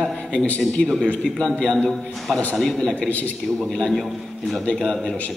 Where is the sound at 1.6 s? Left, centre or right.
Centre.